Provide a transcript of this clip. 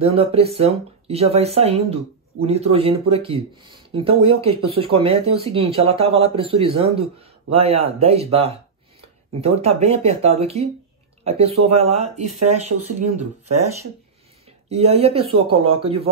Dando a pressão e já vai saindo o nitrogênio por aqui. Então o erro que as pessoas cometem é o seguinte: ela estava lá pressurizando, vai a 10 bar. Então ele está bem apertado aqui, a pessoa vai lá e fecha o cilindro, fecha, e aí a pessoa coloca de volta.